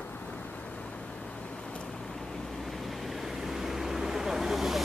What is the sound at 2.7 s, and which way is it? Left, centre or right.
Vehicle, centre.